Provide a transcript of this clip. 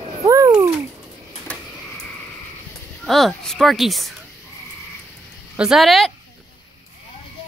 Woo! Oh, Sparkies. Was that it?